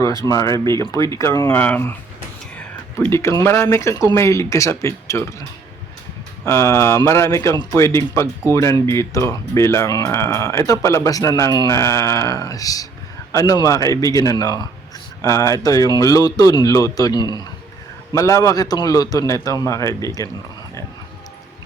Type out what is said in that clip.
Mga kaibigan. Pwede kang marami kang, kung mahilig ka sa picture. Marami kang pwedeng pagkunan dito bilang ito palabas na ng ano, mga kaibigan, ano. Ito yung Lawton. Malawak itong Lawton na ito, mga kaibigan, no? Yan.